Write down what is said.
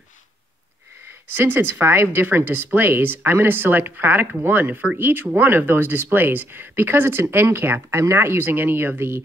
Since it's 5 different displays, I'm going to select product 1 for each one of those displays. Because it's an Endcap, I'm not using any of the